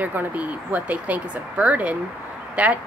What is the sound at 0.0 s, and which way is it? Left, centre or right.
Speech, right.